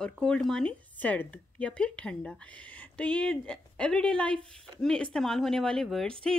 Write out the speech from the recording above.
और कोल्ड माने सर्द या फिर ठंडा। तो ये एवरीडे लाइफ में इस्तेमाल होने वाले वर्ड्स थे।